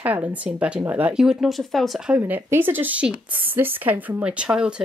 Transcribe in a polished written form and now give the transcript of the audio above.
And seen bedding like that, you would not have felt at home in it. These are just sheets. This came from my childhood.